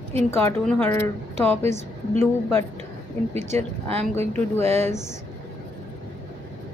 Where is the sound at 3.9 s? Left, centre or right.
Right.